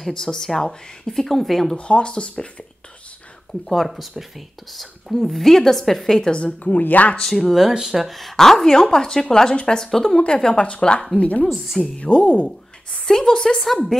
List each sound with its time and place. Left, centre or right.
0.1 s speech: centre
1.8 s a woman's voice: left
3.6 s a woman's voice: centre
6.4 s speech: left
7.2 s a woman's voice: centre
7.7 s speech: centre
9.8 s speech: centre
10.1 s a woman's voice: left
11.1 s speech: left
12.4 s a sound: centre